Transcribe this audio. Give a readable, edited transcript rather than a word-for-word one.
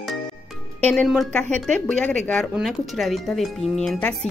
En el molcajete voy a agregar una cucharadita de pimienta. Si